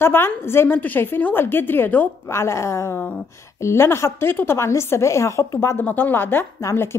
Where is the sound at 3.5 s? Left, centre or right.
Left.